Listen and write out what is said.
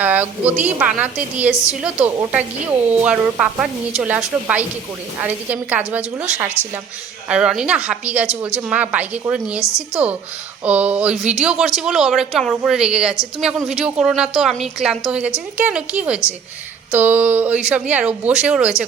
গদি বানাতে দিয়ে এসেছিলো, তো ওটা গিয়ে ও আর ওর পাপা নিয়ে চলে আসলো বাইকে করে। আর এদিকে আমি কাজবাজগুলো সারছিলাম। আর রনি না হাঁপিয়ে গেছে, বলছে মা বাইকে করে নিয়ে এসেছি তো, ও ওই ভিডিও করছি বলে ও আবার একটু আমার উপরে রেগে গেছে, তুমি এখন ভিডিও করো না তো, আমি ক্লান্ত হয়ে গেছি। আমি কেন, কি হয়েছে? তো ওইসব নিয়ে আর ও বসেও রয়েছে।